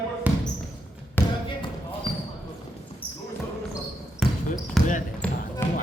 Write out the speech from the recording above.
줘야 돼. 아, 너무.